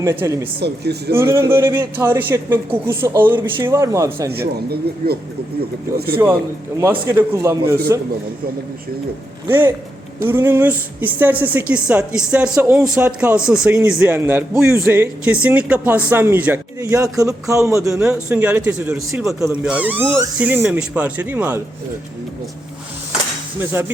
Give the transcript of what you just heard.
Metalimiz. Tabii keseceğim. Ürünün böyle bir tahriş etme kokusu ağır bir şey var mı abi sence? Şu anda yok. Koku yok. Şu an maske de kullanmıyorsun. Maske de kullanmadım. Şu anda bir şey yok. Ve ürünümüz isterse 8 saat, isterse 10 saat kalsın sayın izleyenler. Bu yüzey kesinlikle paslanmayacak. Yağ kalıp kalmadığını süngerle test ediyoruz. Sil bakalım bir abi. Bu silinmemiş parça değil mi abi? Evet. Bu Mesela bir